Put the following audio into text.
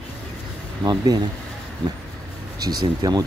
Va bene? Beh, ci sentiamo.